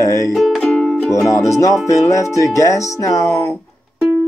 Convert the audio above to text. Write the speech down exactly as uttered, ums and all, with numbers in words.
But now there's nothing left to guess now.